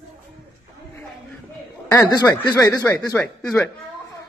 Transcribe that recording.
And this way, this way, this way, this way, this way.